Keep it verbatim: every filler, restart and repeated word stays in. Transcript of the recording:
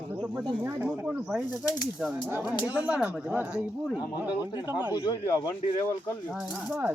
તો બધું ન્યા જ મૂકવાનું, ભાઈ તો કહી દીધા અમે. વંડી તમારામાં છે, વાત થઈ પૂરી. આમ અંદર ઉતરીને હાંભું જોઈ લ્યો, આ વંડી લેવલ કરી લ્યો. હા, બસ.